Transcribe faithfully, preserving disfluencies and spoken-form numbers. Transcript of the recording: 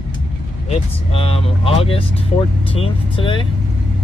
It's um, August fourteenth today.